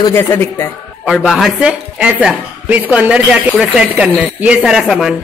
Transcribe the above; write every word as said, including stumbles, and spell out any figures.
जैसा दिखता है और बाहर से ऐसा। फिर इसको अंदर जाके पूरा सेट करना है ये सारा सामान।